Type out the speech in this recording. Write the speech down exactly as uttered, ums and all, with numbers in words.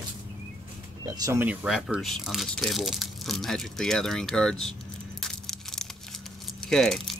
Got so many wrappers on this table from Magic the Gathering cards. Okay.